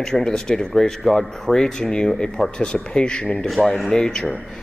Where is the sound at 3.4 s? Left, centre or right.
Centre.